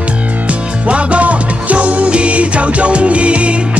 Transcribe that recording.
華哥中意就中意。